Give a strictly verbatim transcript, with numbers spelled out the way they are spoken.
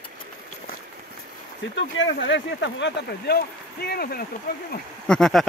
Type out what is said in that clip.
Si tú quieres saber si esta fogata prendió, síguenos en nuestro próximo.